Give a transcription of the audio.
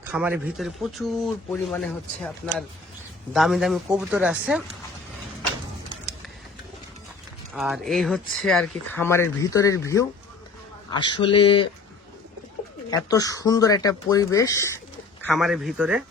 খামারের ভিতরে প্রচুর পরিমাণে হচ্ছে আপনার দামি দামি কবুতর আছে। আর এই হচ্ছে আর কি খামারের ভিতরের ভিউ। আসলে এত সুন্দর একটা পরিবেশ খামারের ভিতরে।